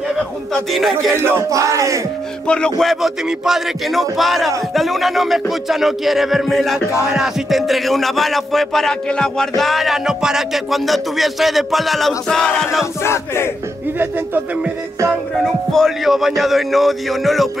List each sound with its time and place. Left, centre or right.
0.5 s music: centre
1.5 s a sound: right
2.4 s speech: centre
2.8 s music: centre
9.6 s music: centre
13.0 s battle cry: left
13.9 s speech: right
15.4 s music: centre